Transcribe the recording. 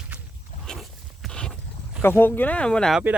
ก็หกอยู่นะ บ่หนาวไปไ